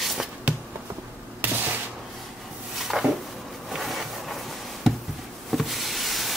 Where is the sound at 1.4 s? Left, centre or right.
Right.